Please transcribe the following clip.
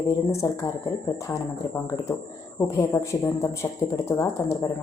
വിരുന്ന് സൽക്കാരത്തിൽ പ്രധാനമന്ത്രി പങ്കെടുത്തു. ഉഭയകക്ഷി ബന്ധം ശക്തിപ്പെടുത്തുക, തന്ത്രപരമായ.